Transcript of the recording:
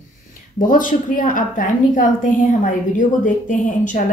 बहुत शुक्रिया, आप टाइम निकालते हैं, हमारी वीडियो को देखते हैं। इंशाल्लाह।